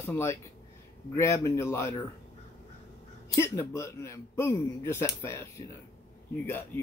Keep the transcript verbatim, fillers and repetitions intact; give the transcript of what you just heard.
Nothing like grabbing your lighter, hitting the button, and boom, just that fast, you know. You got you.